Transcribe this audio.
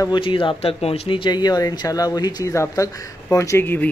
वो चीज़ आप तक पहुंचनी चाहिए और इंशाल्लाह वही चीज़ आप तक पहुंचेगी भी।